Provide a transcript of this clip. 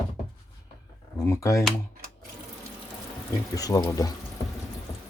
Вмикаємо. І пішла вода.